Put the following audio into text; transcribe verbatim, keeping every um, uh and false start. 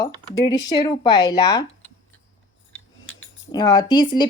दीडशे रुपयाला. तीच लिप.